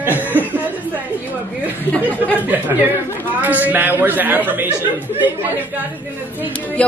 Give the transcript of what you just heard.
I just said, you are beautiful. You're empowering. Mad words of affirmation. And if God is gonna take you, Yo,